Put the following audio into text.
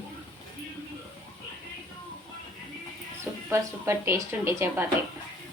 Super super taste ఉంటాయి చపాతీ.